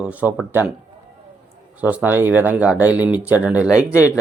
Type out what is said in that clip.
Super 10 చూస్తున్నారు. ఈ విధంగా డైలీ ఇచ్చాడండి. లైక్ చేయట్లేదు.